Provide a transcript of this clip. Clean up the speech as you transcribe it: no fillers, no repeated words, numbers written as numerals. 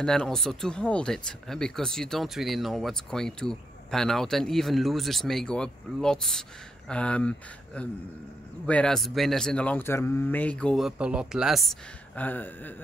And then also to hold it, because you don't really know what's going to pan out, and even losers may go up lots, whereas winners in the long term may go up a lot less.